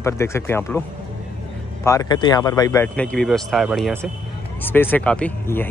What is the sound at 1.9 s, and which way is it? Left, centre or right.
Speech, centre.